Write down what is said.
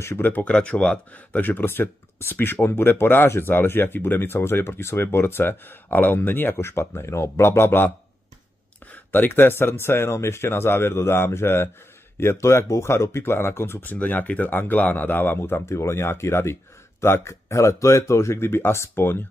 Bude pokračovat, takže prostě spíš on bude porážet, záleží, jaký bude mít samozřejmě proti sobě borce, ale on není jako špatný, no bla, bla, bla. Tady k té srnce jenom ještě na závěr dodám, že je to, jak bouchá do pytle a na koncu přijde nějaký ten Anglán a dává mu tam ty vole nějaký rady. Tak hele, to je to, že kdyby aspoň